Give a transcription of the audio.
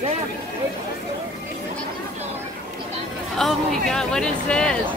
Oh my god, what is this?